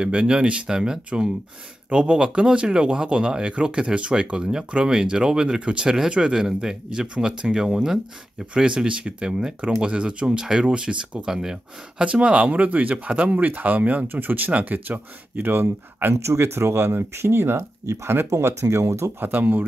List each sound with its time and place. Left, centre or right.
0.0 s speech: right
16.2 s speech: right
17.8 s speech: right
19.1 s speech: right